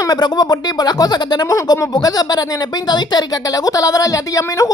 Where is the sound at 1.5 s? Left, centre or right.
Left.